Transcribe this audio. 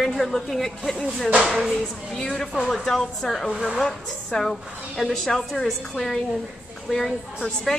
In here looking at kittens, and these beautiful adults are overlooked. So, and the shelter is clearing for space.